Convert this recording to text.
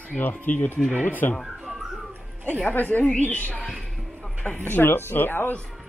Ja, Tiger in der Ozean. Ja, aber es irgendwie schaut sie aus.